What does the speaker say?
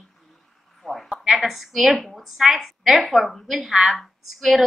Let us square both sides. Therefore, we will have square root